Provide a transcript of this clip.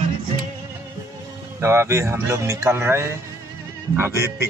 तो अभी हम लोग निकल रहे हैं। अभी।